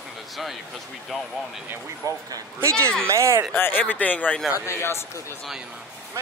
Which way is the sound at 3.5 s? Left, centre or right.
Left.